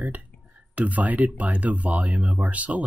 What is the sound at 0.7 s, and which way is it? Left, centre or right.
Speech, right.